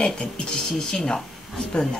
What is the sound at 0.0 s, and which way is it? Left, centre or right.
Speech, left.